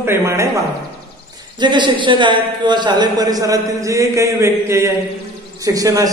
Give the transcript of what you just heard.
प्रेमाने वागा. जे काही शिक्षक आहेत किंवा शालेय परिसरातील जे काही व्यक्ती आहेत शिक्षणाशी.